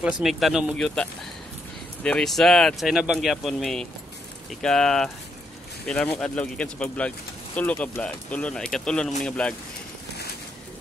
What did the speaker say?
Classmate tanom og yuta. Diri sa China Bank gyapon may ika pila mo adlaw gikan sa pag-vlog. Tulo ka vlog, tulo na ikatulo na nga vlog.